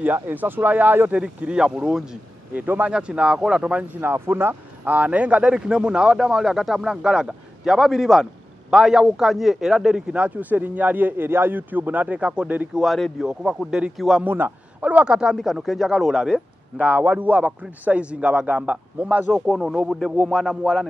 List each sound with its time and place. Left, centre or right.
0.0 s speech: right
1.1 s speech: centre
2.6 s speech: right
2.9 s speech: centre
4.0 s speech: right
4.8 s speech: right
10.1 s a man's voice: right
12.8 s speech: centre
13.9 s speech: centre
14.2 s a man's voice: right; by 15.3 s centre
15.4 s speech: centre
16.8 s a man's voice: right
19.3 s speech: centre